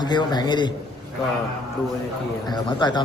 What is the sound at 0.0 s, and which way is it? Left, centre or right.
Speech, centre.